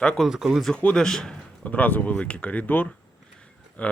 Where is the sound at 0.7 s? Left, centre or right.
Centre.